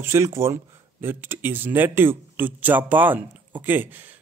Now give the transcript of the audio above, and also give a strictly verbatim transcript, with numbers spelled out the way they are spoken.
Silkworm that is native to Japan. Okay.